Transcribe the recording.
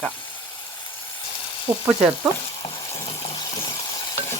ഉപ്പ് ചേർത്തു.